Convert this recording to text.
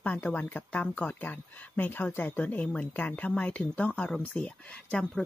ปานตะวันกับตั้มกอดกัน ไม่เข้าใจตนเองเหมือนกันทำไมถึงต้องอารมณ์เสียจำพรุ